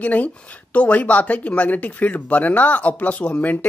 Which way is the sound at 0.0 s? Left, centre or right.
Left.